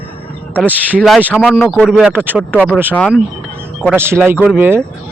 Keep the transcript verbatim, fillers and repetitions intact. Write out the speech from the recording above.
তাহলে সেলাই সামান্য করবে, একটা ছোট্ট অপারেশান, কটা সেলাই করবে।